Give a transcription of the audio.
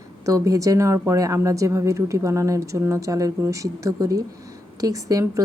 তো ভেজে নেওয়ার পরে আমরা যেভাবে রুটি বানানোর জন্য চালের গুঁড়ো সিদ্ধ করি, ঠিক সেম।